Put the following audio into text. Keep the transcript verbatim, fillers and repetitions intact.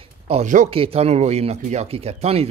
A zsoké tanulóimnak, ugye, akiket tanít.